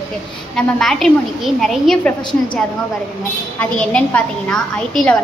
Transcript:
நம்ம மேட்ரிமோனிக்கு நிறைய ப்ரொஃபஷனல் ஜாதகம் வருதுங்க. அது என்னன்னு பார்த்தீங்கன்னா, ஐடியில்.